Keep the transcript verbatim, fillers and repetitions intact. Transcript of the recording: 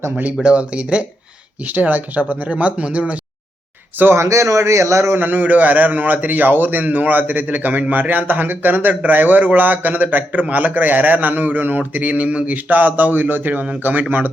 ಮಳಿ ಬಿಡವಲ್ತಾಗಿದ್ರೆ ಇಷ್ಟೇ ಹೇಳಕ್ಕೆ ಇಷ್ಟಪಡ್ತೀನಿ ರೀ. ಮತ್ತು ಮುಂದಿನ ಸೊ ಹಂಗೆ ನೋಡ್ರಿ, ಎಲ್ಲರೂ ನನ್ನ ವಿಡಿಯೋ ಯಾರ್ಯಾರು ನೋಡತ್ತೀರಿ, ಯಾವ್ದಿಂದ ನೋಡತ್ತೀರಿ ಅಂತೇಳಿ ಕಮೆಂಟ್ ಮಾಡ್ರಿ ಅಂತ. ಹಂಗೆ ಕನ್ನಡ ಡ್ರೈವರ್ಗಳ, ಕನ್ನಡ ಟ್ರ್ಯಾಕ್ಟರ್ ಮಾಲಕರ ಯಾರ್ಯಾರು ನನ್ನ ವಿಡಿಯೋ ನೋಡ್ತೀರಿ, ನಿಮ್ಗೆ ಇಷ್ಟ ಆತಾವು ಇಲ್ಲೋ ಅಂತೇಳಿ ಒಂದೊಂದು ಕಮೆಂಟ್ ಮಾಡು.